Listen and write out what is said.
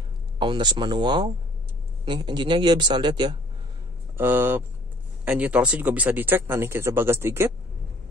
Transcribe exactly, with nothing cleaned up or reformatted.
Owner's manual. Nih engine-nya dia bisa lihat ya. Uh, engine torsi juga bisa dicek. Nah nih kita coba gas dikit.